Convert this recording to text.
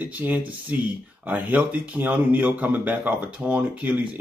A chance to see a healthy Keanu Neal coming back off a torn Achilles.